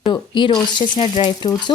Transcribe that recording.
ఈ రోస్ట్ చేసిన dry fruits.